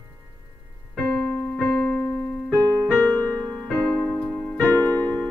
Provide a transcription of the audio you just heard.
(no speech)